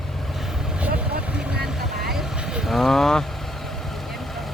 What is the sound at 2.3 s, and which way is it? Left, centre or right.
Vehicle, centre.